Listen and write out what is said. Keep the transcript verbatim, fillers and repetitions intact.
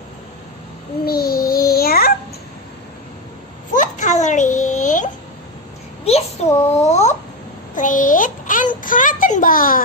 Milk, food coloring, dish soap, plate, and cotton bud.